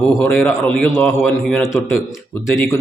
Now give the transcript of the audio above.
അബൂ ഹുറൈറ റളിയല്ലാഹു അൻഹുവിനെ തൊട്ട് ഉദ്ധരിക്കുന്ന.